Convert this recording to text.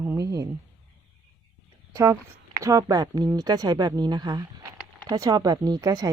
มองไม่เห็น ชอบแบบนี้ก็ใช้แบบนี้นะคะ ถ้าชอบแบบนี้ก็ใช้